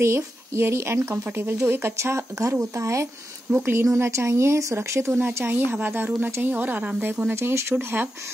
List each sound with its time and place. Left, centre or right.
0.0 s speech: right
3.5 s speech: right
3.8 s speech: right
5.2 s speech: right
7.3 s speech: right